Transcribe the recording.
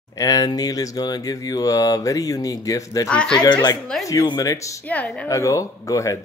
And Neil is going to give you a very unique gift that he figured like few minutes ago. Go ahead.